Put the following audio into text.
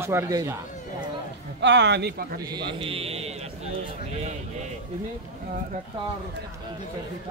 Suarja ini. Ah, ini Pak Kadi Subali. Ini rektor Universitas.